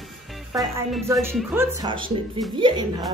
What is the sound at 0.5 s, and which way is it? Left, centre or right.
Speech, centre.